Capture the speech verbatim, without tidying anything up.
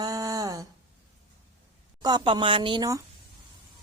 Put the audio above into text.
ก็ประมาณนี้เนาะ